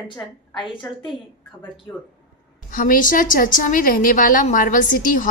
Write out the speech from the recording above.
कंचन, आइए चलते हैं खबर की ओर। हमेशा चर्चा में रहने वाला मार्बल सिटी।